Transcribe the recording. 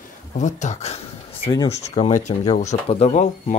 Вот так. Свинюшечкам этим я уже подавал.